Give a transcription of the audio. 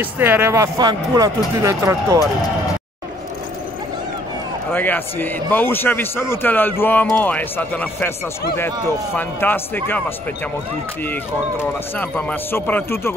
Mister, vaffanculo a tutti i detrattori. Ragazzi, il Bauscia vi saluta dal Duomo, è stata una festa a scudetto fantastica, vi aspettiamo tutti contro la Sampa, ma soprattutto